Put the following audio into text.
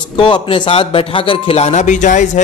उसको अपने साथ बैठाकर खिलाना भी जायज़ है।